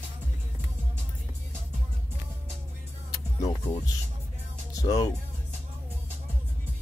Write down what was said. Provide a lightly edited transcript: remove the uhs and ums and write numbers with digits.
No codes. So.